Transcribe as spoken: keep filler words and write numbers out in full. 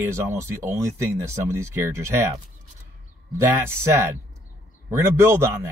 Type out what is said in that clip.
Is almost the only thing that some of these characters have. That said, we're gonna build on that.